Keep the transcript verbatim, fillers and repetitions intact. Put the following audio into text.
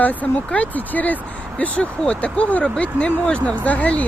Самокаті через пішоход. Такого робити не можна взагалі.